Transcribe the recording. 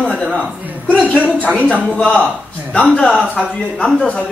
하잖아. 그럼 결국 장인 장모가 네. 남자 사주에.